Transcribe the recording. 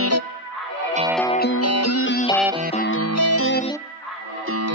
(no speech)